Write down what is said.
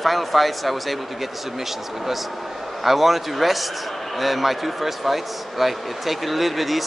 Final fights, I was able to get the submissions because I wanted to rest my two first fights, like take it a little bit easy.